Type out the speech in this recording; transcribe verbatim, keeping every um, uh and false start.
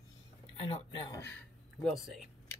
I don't know. We'll see.